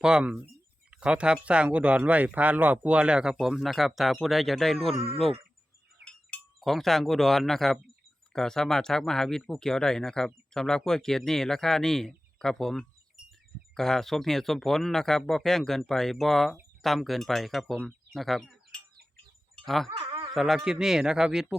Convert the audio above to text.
พร้อม เขาทับสร้างอุดรไว้ผ่านรอบกลัวแล้วครับผมนะครับถ้าผู้ใดจะได้รุ่นลูก ของสร้างอุดรนะครับ ก็สามารถทักมาหาวิทย์ผู้เขียวได้นะครับสำหรับกล้วยเกียรตินี่ราคานี่ครับผม ก็สมเหตุสมผลนะครับบ่แพงเกินไปบ่ต่ำเกินไปครับผมนะครับ เอาสำหรับคลิปนี้นะครับวิทย์ผู้